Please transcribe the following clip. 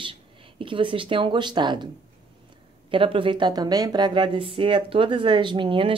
E que vocês tenham gostado. Quero aproveitar também para agradecer a todas as meninas.